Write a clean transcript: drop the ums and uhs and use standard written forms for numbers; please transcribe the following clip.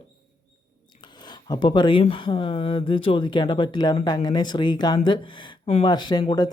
അപ്പോൾ പറയും, ഇത് ചോദിക്കാണ്ട് പറ്റില്ല എന്നിട്ട് അങ്ങനെ ശ്രീകാന്ത് വർഷയും കൂടെ.